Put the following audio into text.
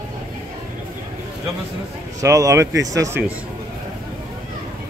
Hocam nasılsınız? Sağ ol Ahmet Bey, siz nasılsınız?